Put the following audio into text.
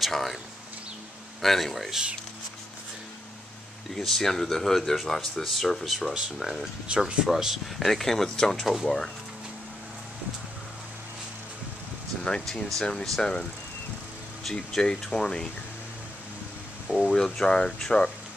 Time. Anyways, you can see under the hood there's lots of this surface rust and surface rust, and it came with its own tow bar. It's a 1977 Jeep J20 four-wheel drive truck.